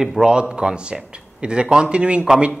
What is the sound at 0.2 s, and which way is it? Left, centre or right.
A man's voice, centre.